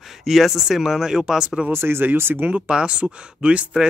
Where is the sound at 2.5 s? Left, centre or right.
Right.